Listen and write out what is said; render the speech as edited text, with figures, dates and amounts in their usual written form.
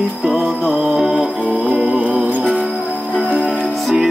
人の。